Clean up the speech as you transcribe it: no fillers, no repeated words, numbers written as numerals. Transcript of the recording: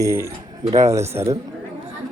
విరాళాలు ఇస్తారు.